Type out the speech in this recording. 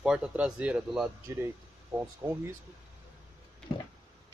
Porta traseira do lado direito, pontos com risco.